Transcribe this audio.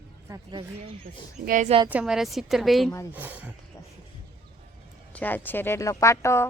Guys, આ છે મારા શીતલબેન. આ છે રેલનો પાટો.